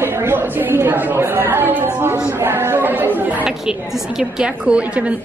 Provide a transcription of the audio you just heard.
Oké, dus ik heb kei cool. Ik heb een